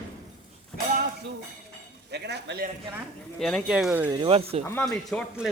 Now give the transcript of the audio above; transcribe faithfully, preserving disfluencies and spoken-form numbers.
Glass ఎక్కడ మళ్ళీ వెనక్కేనా? వెనక్కి రివర్స్. అమ్మ మీ చోట్ల.